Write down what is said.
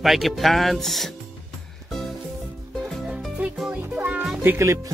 Spiky plants. Tickly plants. Tickly.